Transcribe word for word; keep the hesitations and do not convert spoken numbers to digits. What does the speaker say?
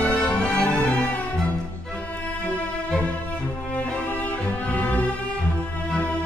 (no speech)